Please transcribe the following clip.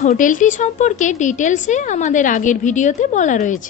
হোটেলটি সম্পর্কে ডিটেলসে আমাদের আগের ভিডিওতে বলা রয়েছে।